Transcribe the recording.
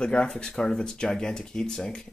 The graphics card of its gigantic heatsink.